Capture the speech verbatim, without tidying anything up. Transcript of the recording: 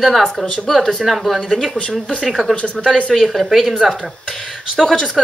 До нас, короче, было, то есть и нам было не до них. В общем, мы быстренько, короче, смотались и уехали. Поедем завтра. Что хочу сказать.